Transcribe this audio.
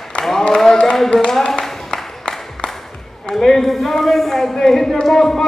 All right, guys, relax. And ladies and gentlemen, as they hit their most